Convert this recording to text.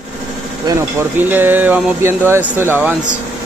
Bueno, por fin le vamos viendo a esto el avance.